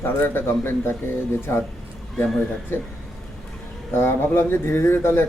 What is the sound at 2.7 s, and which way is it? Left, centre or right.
Speech, left.